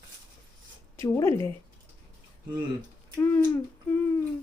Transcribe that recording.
ചൂടല്ലേ? ഉം. ഉം.